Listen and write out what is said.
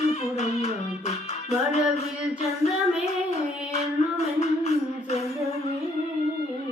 കുടഞ്ഞാട്ടെ, മഴവിൽ ചന്തമേ എന്നുമെൻ സ്വന്തമേ.